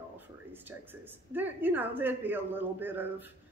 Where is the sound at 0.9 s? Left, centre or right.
Centre.